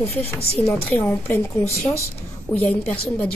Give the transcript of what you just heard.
On fait, c'est une entrée en pleine conscience où il y a une personne, bah,